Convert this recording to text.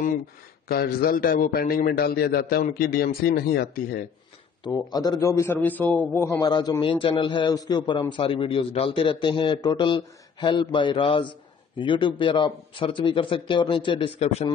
का रिजल्ट है वो पेंडिंग में डाल दिया जाता है, उनकी डीएमसी नहीं आती है। तो अदर जो भी सर्विस हो वो हमारा जो मेन चैनल है उसके ऊपर हम सारी वीडियोस डालते रहते हैं। Total help by Raj YouTube पर आप सर्च भी कर सकते हैं और नीचे डिस्क्रिप्शन।